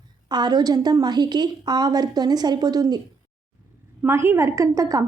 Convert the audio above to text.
ఆ రోజంతా మహికి ఆ వర్క్తోనే సరిపోతుంది. మహి వర్క్ అంతా.